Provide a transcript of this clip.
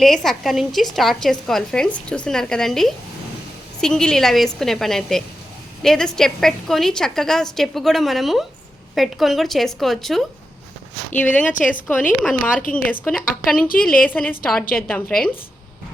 Lay's అక్కడి నుంచి start చేసుకోవాలి ఫ్రెండ్స్. చూస్తున్నారు కదండి, సింగిల్ ఇలా వేసుకునే పని అయితే, లేదా స్టెప్ పెట్టుకొని చక్కగా స్టెప్ కూడా మనము పెట్టుకొని కూడా చేసుకోవచ్చు. ఈ విధంగా చేసుకొని మనం మార్కింగ్ చేసుకొని అక్కడి నుంచి లేస్ అనేది స్టార్ట్ చేద్దాం ఫ్రెండ్స్.